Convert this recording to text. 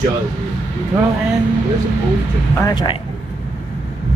And I try.